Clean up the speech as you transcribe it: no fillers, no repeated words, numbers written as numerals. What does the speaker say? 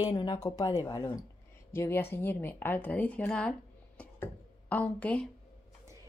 En una copa de balón. Yo voy a ceñirme al tradicional, aunque